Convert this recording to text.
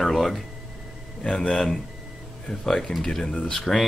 Lug, and then if I can get into the screen.